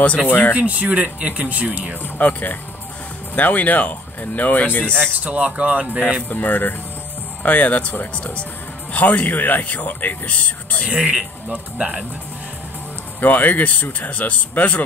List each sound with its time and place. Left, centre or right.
0.3 s speech: left
0.6 s speech: right
2.1 s speech: left
5.2 s speech: right
6.2 s speech: left
10.9 s speech: centre
13.2 s speech: left